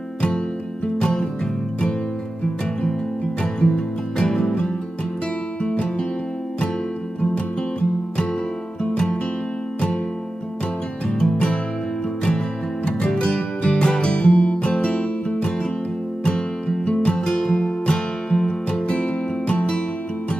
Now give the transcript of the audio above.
(no speech)